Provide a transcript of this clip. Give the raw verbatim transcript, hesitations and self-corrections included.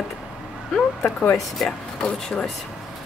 Ну, такое себе получилось.